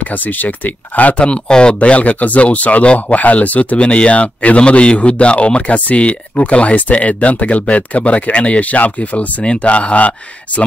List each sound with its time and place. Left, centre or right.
0.0 s speech: left
1.2 s speech: centre